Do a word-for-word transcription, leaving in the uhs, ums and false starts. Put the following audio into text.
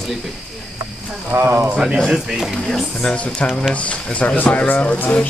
Sleeping. Oh, I mean this baby, yes. And notice what time it is? Is our pyro.